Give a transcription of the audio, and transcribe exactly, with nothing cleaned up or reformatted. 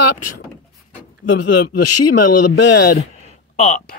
The, the, the sheet metal of the bed up.